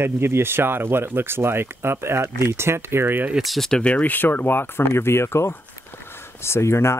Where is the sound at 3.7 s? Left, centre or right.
Centre; by 6.9 s left.